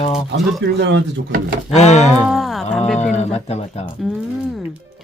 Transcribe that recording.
담배 피는 사람한테 좋거든요. 예. 아, 담배 피는 사람. 맞다, 맞다.